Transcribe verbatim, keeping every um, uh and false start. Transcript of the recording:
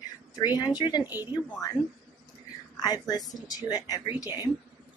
three hundred eighty-one. I've listened to it every day.